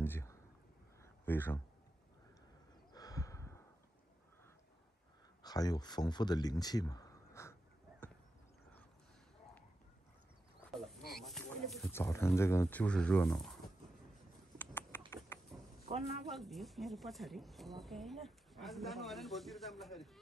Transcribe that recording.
净，卫生，含有丰富的灵气嘛。这早晨这个就是热闹。